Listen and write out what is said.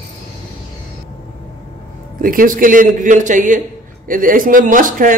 देखिए उसके लिए इंग्रेडिएंट चाहिए, इसमें मस्ट है।